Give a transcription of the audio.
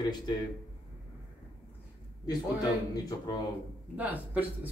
Crește. Discutăm, Păi, nicio problemă. Da, sper.